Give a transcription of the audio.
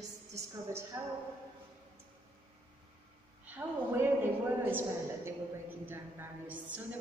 Discovered how aware they were as well that they were breaking down barriers. So there